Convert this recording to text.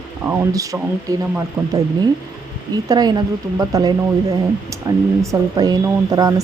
ಒಂದು ಸ್ಟ್ರಾಂಗ್ ಟೀನ ಮಾಡ್ಕೊತಾ ಇದ್ದೀನಿ. ಈ ಥರ ಏನಾದರೂ ತುಂಬ ತಲೆನೋವು ಇದೆ, ಸ್ವಲ್ಪ ಏನೋ ಒಂಥರ.